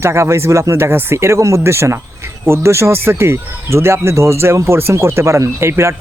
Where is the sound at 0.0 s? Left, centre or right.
Right.